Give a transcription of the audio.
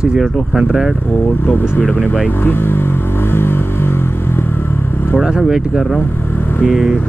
0 to 100 और top speed अपनी bike की। थोड़ा सा वेट कर रहा हूँ कि।